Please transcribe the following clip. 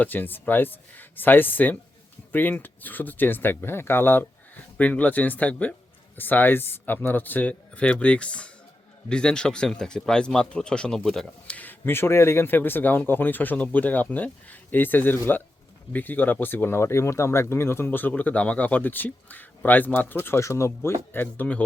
Change, price size same, print শুধু change থাকবে। হ্যাঁ, কালার প্রিন্টগুলো চেঞ্জ থাকবে, সাইজ আপনার হচ্ছে ফেব্রিক্স ডিজাইন সব সেম থাকছে। প্রাইস মাত্র 690 টাকা। মিশরীয় এলিগেন্ট ফেব্রিক্সের গাউন কখনোই 690 টাকা আপনি এই সাইজেরগুলো বিক্রি করা পসিবল না। বাট এই মুহূর্তে আমরা একদমই নতুন বছর উপলক্ষে ধামাকা অফার দিচ্ছি। প্রাইস মাত্র 690, একদমই।